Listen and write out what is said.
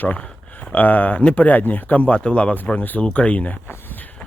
Що непорядні комбати в лавах Збройних сил України.